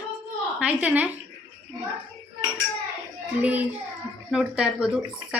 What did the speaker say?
ಆಯ್ತೇನೆ? ಇಲ್ಲಿ ನೋಡ್ತಾ ಇರ್ಬೋದು.